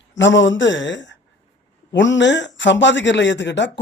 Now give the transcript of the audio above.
நம்ம வந்து ஒன்று சம்பாதிக்கிறதுல ஏற்றுக்கிட்டால்.